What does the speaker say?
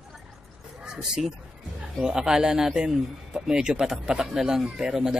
So see, oh, akala natin medyo patak-patak na lang, pero madami.